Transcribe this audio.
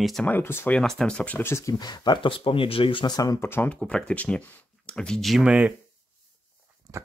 Miejsce, mają tu swoje następstwa. Przede wszystkim warto wspomnieć, że już na samym początku praktycznie widzimy.